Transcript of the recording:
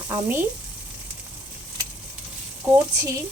আমি করছি।